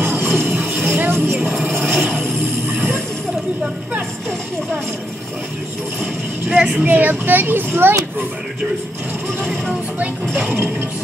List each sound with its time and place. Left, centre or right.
0.0 s music: right
1.8 s a sound: right
6.5 s vehicle: centre
6.9 s a child's voice: right